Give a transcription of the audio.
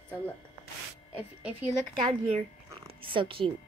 So look, if you look down here, so cute.